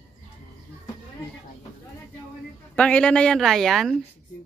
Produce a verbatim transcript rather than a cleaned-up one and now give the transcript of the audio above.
Pang ilan na yan, Ryan?